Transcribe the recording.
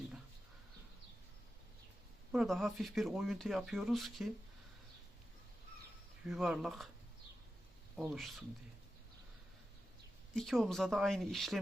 Burada hafif bir oyuntu yapıyoruz ki yuvarlak oluşsun diye. İki omuza da aynı işlem.